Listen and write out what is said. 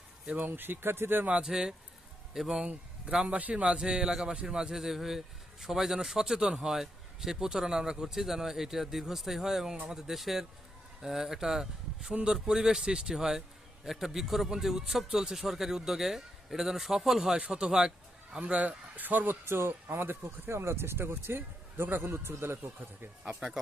এবং শিক্ষার্থীদের মাঝে এবং গ্রামবাসীর মাঝে, এলাকাবাসীর মাঝে যেভাবে সবাই যেন সচেতন হয় সেই প্রচারণা আমরা করছি, যেন এটা দীর্ঘস্থায়ী হয় এবং আমাদের দেশের একটা সুন্দর পরিবেশ সৃষ্টি হয়। একটা বৃক্ষরোপণ যে উৎসব চলছে সরকারি উদ্যোগে, এটা যেন সফল হয় শতভাগ। আমরা সর্বোচ্চ আমাদের পক্ষ থেকে আমরা চেষ্টা করছি ধোকড়াকুল উচ্চ বিদ্যালয়ের পক্ষ থেকে। আপনাকে।